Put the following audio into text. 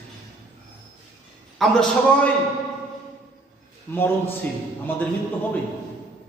আমরা সবাই মরণশীল, আমাদের মৃত্যু হবে।